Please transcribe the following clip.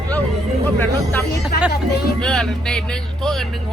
เราความดันเราต่ำ ผิดปกติ เออ ได้หนึ่ง โทรเอิ้น